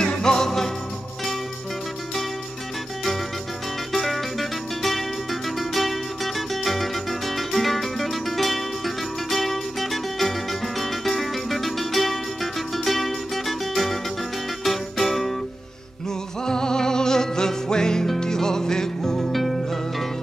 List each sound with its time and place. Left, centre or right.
0.0 s music: centre
3.9 s music: centre
16.4 s music: centre
19.3 s music: centre